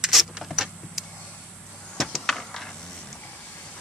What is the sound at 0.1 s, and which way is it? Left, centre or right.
Vehicle, centre.